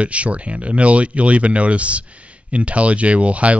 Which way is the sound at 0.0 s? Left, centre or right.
Right.